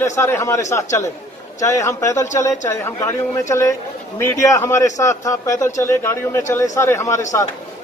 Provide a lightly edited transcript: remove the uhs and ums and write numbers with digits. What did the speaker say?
सारे हमारे साथ चले, चाहे हम पैदल चले चाहे हम गाड़ियों में चले, मीडिया हमारे साथ था, पैदल चले गाड़ियों में चले, सारे हमारे साथ।